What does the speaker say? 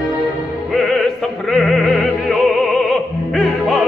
Questo premio.